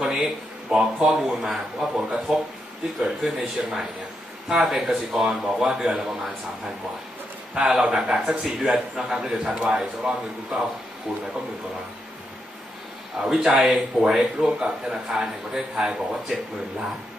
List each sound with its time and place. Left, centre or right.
0.0 s a sound: centre
0.7 s speech: centre
1.2 s speech: centre
5.8 s speech: centre
7.5 s speech: centre
11.1 s speech: centre
13.2 s speech: centre